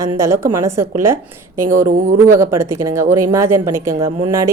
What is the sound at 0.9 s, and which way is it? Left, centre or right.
Speech, right.